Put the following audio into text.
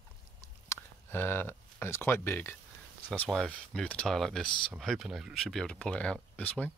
And it's quite big, so that's why I've moved the tyre like this. I'm hoping I should be able to pull it out this way.